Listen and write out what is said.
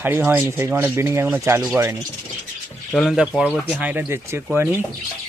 হাঁড়ি হয়নি, সেই কারণে ব্রিডিং এখনও চালু করেনি। চলুন তার পরবর্তী হাঁড়িটা চেক করে নিই।